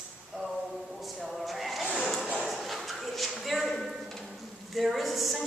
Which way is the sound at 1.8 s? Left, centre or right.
Centre.